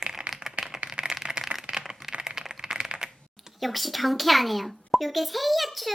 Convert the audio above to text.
역시 경쾌하네요. 요게 세이야추.